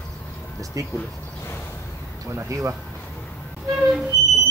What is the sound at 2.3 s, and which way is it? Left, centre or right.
Speech, right.